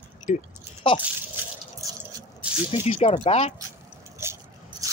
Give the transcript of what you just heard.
Oh, you think he's got a back?